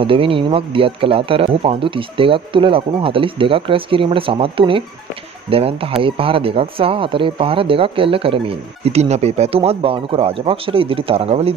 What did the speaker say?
නොදෙවෙනි ඉනිමක් දියත් කළ අතර ඔහු පන්දු 32ක් තුළ ලකුණු 42ක් රැස් කිරීමට සමත් වුණේ දැවැන්ත 6 පහර 2ක් සහ 4 පහර 2ක් එල්ල කරමින්. ඉතින් අපේ පැතුමත් භානුක රාජපක්ෂට ඉදිරි තරඟවලදී.